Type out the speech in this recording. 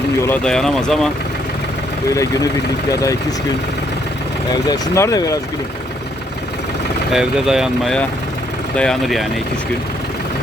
Yola dayanamaz ama böyle günübirlik ya da 2-3 gün evde. Şunları da ver az gülüm. Evde dayanmaya dayanır yani 2-3 gün.